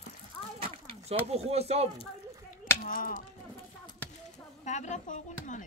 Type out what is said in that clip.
صابو خوبه صابو. ها. فبرا فوقون مانه.